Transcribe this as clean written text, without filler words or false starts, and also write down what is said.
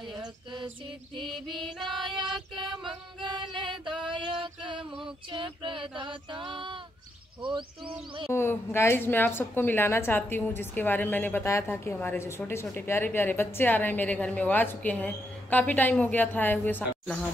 सिद्धि विनायक मंगलदायक मोक्ष प्रदाता हो तुम। तो गाइज मैं आप सबको मिलाना चाहती हूँ, जिसके बारे में मैंने बताया था कि हमारे जो छोटे छोटे प्यारे प्यारे बच्चे आ रहे हैं मेरे घर में, वो आ चुके हैं। काफ़ी टाइम हो गया था आए हुए। नहा।